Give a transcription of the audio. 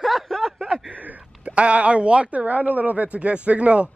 I walked around a little bit to get signal.